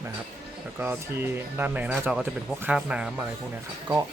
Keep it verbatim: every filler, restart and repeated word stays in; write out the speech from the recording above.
นะครับ แล้วก็ที่ด้านในหน้าจอก็จะเป็นพวกคราบน้ำอะไรพวกเนี้ยครับ ก็